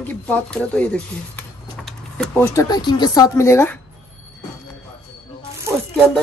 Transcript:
की बात करें तो ये देखिए, ये पोस्टर पैकिंग के साथ मिलेगा और इसके अंदर।